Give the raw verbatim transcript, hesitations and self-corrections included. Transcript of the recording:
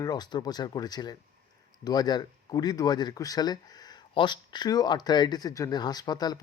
অস্ত্রোপচার করেছিলেন। দু হাজার কুড়ি দু হাজার একুশ সালে অস্ট্রিও আর্থারাইটিসের জন্য হাসপাতাল।